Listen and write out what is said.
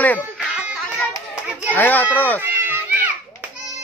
Ayo terus.